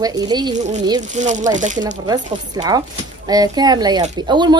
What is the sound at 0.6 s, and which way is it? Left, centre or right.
Speech, right.